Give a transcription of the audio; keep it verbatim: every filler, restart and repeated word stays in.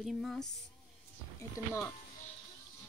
ります。えっとまあ。